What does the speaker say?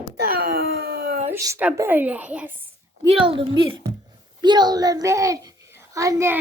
Da işte böyle, yes. Bir oldum bir. Bir oldum bir. Anne.